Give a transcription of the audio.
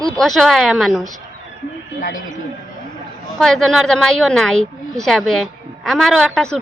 খুব অসহায় মানুষ, কয়জনের জামাইও নাই হিসাবে। আমারও একটা।